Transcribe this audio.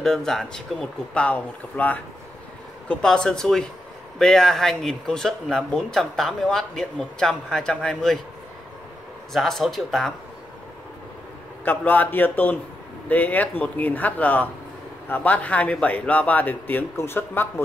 Đơn giản chỉ có một cục bao và một cặp loa. Cục bao Sansui BA2000 công suất là 480W, điện 100 220, giá 6,8 triệu. Cặp loa Diatone DS1000HR bát 27, loa 3 đường tiếng, công suất max.